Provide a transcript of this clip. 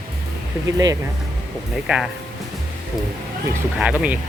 เครื่องคิดเลขนะผมนาฬิกา โอ้โหนี่สุขาก็มี